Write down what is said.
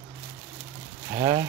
Ha.